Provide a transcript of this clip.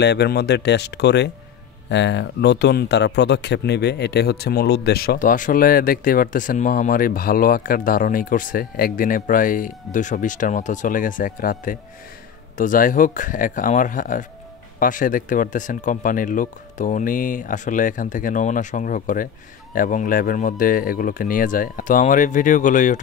ল্যাবের মধ্যে টেস্ট করে নতুন তারা পদক্ষেপ নিবে, এটাই হচ্ছে মূল উদ্দেশ্য। তো আসলে দেখতেই পারতেছেন মহামারী ভালো আকার ধারণই করছে, একদিনে প্রায় 220টার মতো চলে গেছে এক রাতে। তো যাই হোক, আমার পাশে দেখতে পারতেছেন কোম্পানির লোক, তো উনি আসলে এখান থেকে নমুনা সংগ্রহ করে এবং ল্যাবের মধ্যে এগুলোকে নিয়ে যায়। তো আমার এই ভিডিওগুলো।